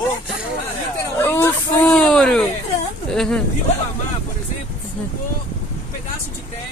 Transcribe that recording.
O furo. O Rio Guamá, por exemplo, furou um pedaço de terra.